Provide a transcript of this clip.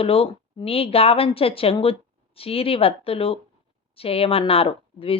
నీ గావంచ చెంగు చీరి వత్తులు చేయమన్నారు.